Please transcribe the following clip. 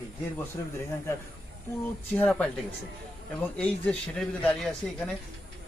1.5 বছরের ভিতরে এখানকার পুরো চেহারা পাল্টে গেছে। এবং এই যে শেডের ভিতরে দাঁড়িয়ে আছে, এখানে।